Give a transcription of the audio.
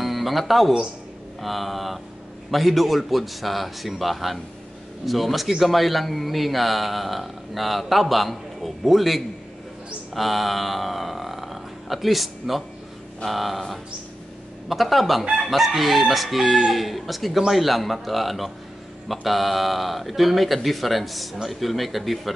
Mga tawo mahiduol pod sa simbahan. So maski gamay lang ni nga tabang o bulig, at least, no, makatabang maski gamay lang, maka ano, maka it will make a difference, no? It will make a difference.